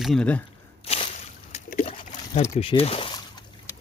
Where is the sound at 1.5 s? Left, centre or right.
Left.